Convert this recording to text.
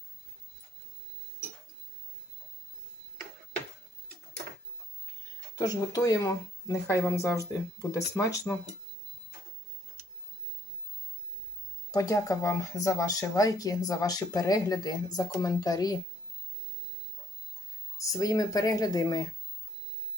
Тож готуємо, нехай вам завжди буде смачно. Подяка вам за ваші лайки, за ваші перегляди, за коментарі. Своїми переглядами.